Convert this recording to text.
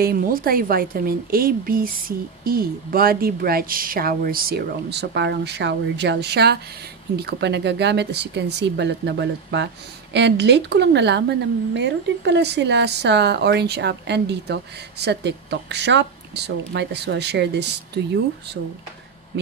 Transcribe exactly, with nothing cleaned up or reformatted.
Multivitamin A B C E Body Bright Shower Serum. So, parang shower gel siya. Hindi ko pa nagagamit. As you can see, balot na balot pa. And late ko lang nalaman na meron din pala sila sa Orange App and dito sa TikTok Shop. So, might as well share this to you. So,